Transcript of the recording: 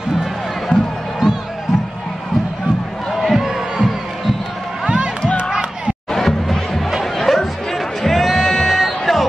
First and 10.